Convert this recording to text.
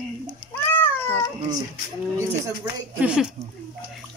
Give me some break.